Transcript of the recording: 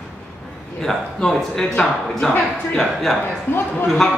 Yeah, no, it's example. We have three. Yeah. Yes, not You have.